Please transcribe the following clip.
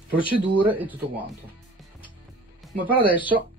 Procedure e tutto quanto. Ma per adesso.